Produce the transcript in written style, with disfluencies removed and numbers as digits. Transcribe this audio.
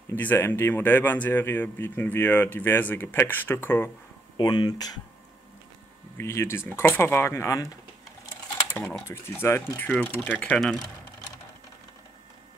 In dieser MD-Modellbahnserie bieten wir diverse Gepäckstücke und wie hier diesen Kofferwagen an. Kann man auch durch die Seitentür gut erkennen.